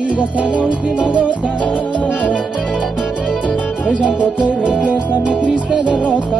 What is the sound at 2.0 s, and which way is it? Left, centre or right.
Music, left.